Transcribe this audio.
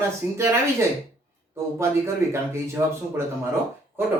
70 આવી જાય તો ઉપાધિ કરવી, કારણ કે એ જવાબ શું પડે તમારો? ખોટો.